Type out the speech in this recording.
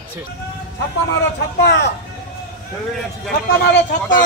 ছাপ্পা মারো, ছাপ্পা, ছাপ্পা মারো, ছাপ্পা।